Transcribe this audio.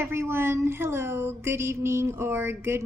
Everyone, hello, good evening or good